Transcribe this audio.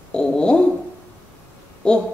О. О.